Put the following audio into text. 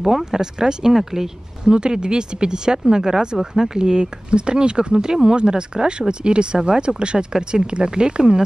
Раскрась и наклей. Внутри 250 многоразовых наклеек. На страничках внутри можно раскрашивать и рисовать, украшать картинки наклейками на